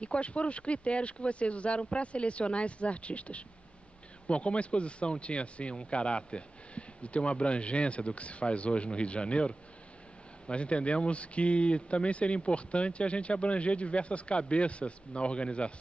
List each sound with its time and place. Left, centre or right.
0.0 s speech: left